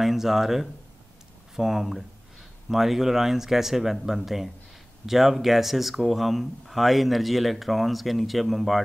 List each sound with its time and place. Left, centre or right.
0.0 s speech: centre